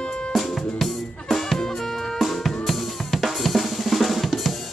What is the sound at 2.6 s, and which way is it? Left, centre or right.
Drum kit, centre.